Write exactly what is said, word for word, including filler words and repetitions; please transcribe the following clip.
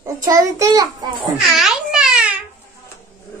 ছবি তুলে। আয় না।